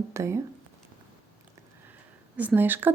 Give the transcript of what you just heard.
Знижка.